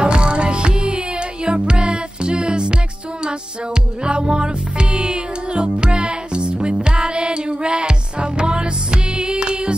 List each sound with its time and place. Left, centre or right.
0.0 s music: right
4.0 s music: right